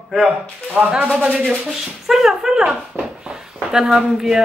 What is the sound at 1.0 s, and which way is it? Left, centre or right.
Speech, right.